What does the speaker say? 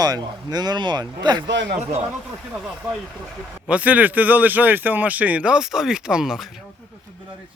Ненормально. Здай назад. Трошки назад, дай їй трошки. Василь, ти залишаєшся в машині, да, остав їх там нахер.